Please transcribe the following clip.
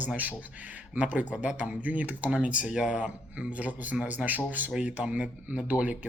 Знайшов. Наприклад, да, там в юніт економіці я знайшов свої там недоліки.